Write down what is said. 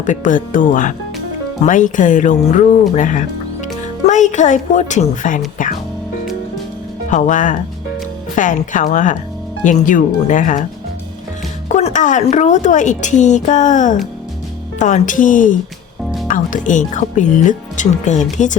ไปเปิดตัว ไม่เคยลงรูปนะคะ ไม่เคยพูดถึงแฟนเก่า เพราะว่าแฟนเขาอะค่ะยังอยู่นะคะ คุณอาจรู้ตัวอีกทีก็ ตอนที่เอาตัวเองเข้าไปลึกจนเกินที่จะ